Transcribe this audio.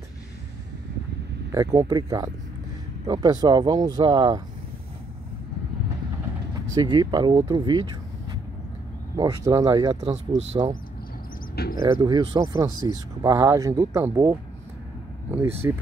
É complicado. Então, pessoal, vamos a seguir para o outro vídeo, mostrando aí a transposição do Rio São Francisco, barragem do Tambor, município.